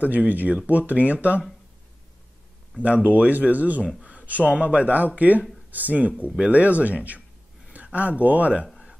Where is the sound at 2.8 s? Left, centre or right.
Right.